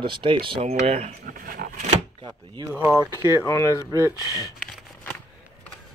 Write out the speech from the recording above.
The state somewhere. Got the U-Haul kit on this bitch.